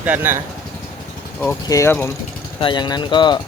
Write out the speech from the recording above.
ด้านหน้า โอเคครับผม ถ้าอย่างนั้นก็